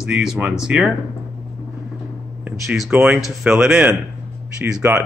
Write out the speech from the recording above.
These ones here. And she's going to fill it in. She's got